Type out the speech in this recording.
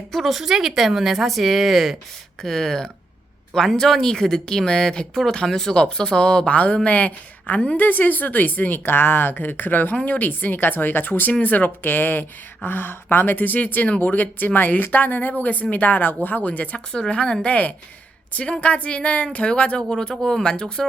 100% 수제기 때문에 사실 완전히 그 느낌을 100% 담을 수가 없어서 마음에 안 드실 수도 있으니까 그럴 확률이 있으니까 저희가 조심스럽게 아, 마음에 드실지는 모르겠지만 일단은 해보겠습니다 라고 하고 이제 착수를 하는데 지금까지는 결과적으로 조금 만족스러워.